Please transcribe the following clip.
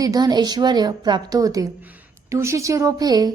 धन ऐश्वर प्राप्त होते. तुळशीचे रोप हे.